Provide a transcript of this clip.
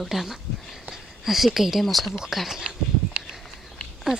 Programa. Así que iremos a buscarla.